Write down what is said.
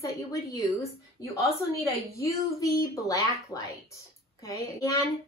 That you would use. You also need a UV black light, okay? And